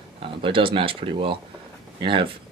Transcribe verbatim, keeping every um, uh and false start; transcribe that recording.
Uh, but it does match pretty well. You're gonna have